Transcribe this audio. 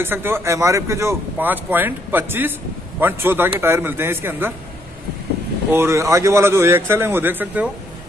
देख सकते हो MRF के जो 5.25.14 के टायर मिलते हैं इसके अंदर। और आगे वाला जो एक्सल है वो देख सकते हो।